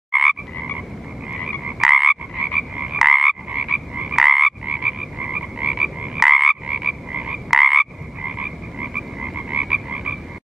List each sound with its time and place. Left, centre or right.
0.1 s croak: centre
1.6 s frog: centre
3.0 s frog: centre
3.4 s croak: centre
4.1 s frog: centre
4.6 s frog: centre
6.1 s frog: centre
6.7 s frog: centre
7.5 s croak: centre
8.2 s frog: centre